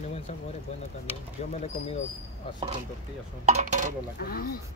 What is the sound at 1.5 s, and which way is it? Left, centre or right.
Speech, left.